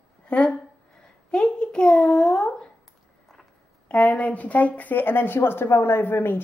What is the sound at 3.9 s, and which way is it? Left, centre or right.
Speech, left.